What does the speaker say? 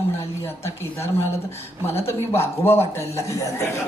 म्हणाली, आता केदार म्हणाला, तर मला तर मी वाघोबा वाटायला लागले आता.